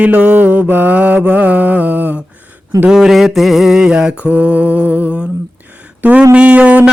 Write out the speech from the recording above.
বাবা দূরেতে এখন। তুমিও।